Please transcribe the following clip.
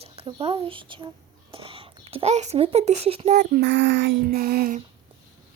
Закриваю ще. Сподіваюсь, випаде щось нормальне.